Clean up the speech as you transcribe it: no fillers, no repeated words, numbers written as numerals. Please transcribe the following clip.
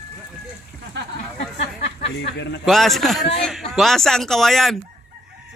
Kuasa ang kawayan.